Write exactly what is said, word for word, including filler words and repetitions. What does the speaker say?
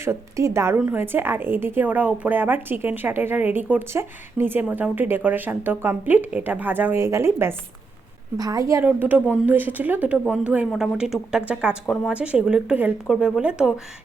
সত্যি দারুণ হয়েছে। আর এইদিকে ওরা ওপরে আবার চিকেন শার্ট এটা রেডি করছে, নিচে মোটামুটি ডেকোরেশন তো কমপ্লিট, এটা ভাজা হয়ে গেলেই ব্যাস। ভাই আর ওর দুটো বন্ধু এসেছিলো, দুটো বন্ধু এই মোটামুটি টুকটাক যা কাজকর্ম আছে সেগুলো একটু হেল্প করবে বলে তো।